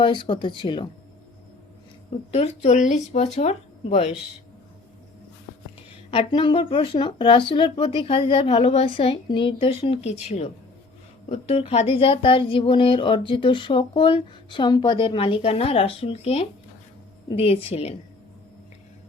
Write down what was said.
বয়স কত ছিল? উত্তর 40 বছর বয়স। 8 নম্বর প্রশ্ন, রাসূলের প্রতি খাদিজার ভালোবাসায় নিদর্শন কি ছিল? উত্তর, খাদিজা তার জীবনের অর্জিত সকল সম্পদের মালিকানা রাসূলকে দিয়েছিলেন।